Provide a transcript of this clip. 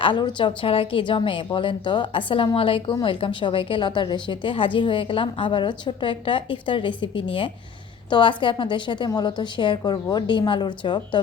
আলুর চপ ছাড়া কি জমে বলেন তো? আসসালামু আলাইকুম, welcome সবাইকে লতার রেসিপিতে হাজির হয়ে গেলাম আবারও ছোট্ট একটা ইফতার রেসিপি নিয়ে। তো আজকে আপনাদের সাথে মূলত শেয়ার করব ডিম আলুর চপ।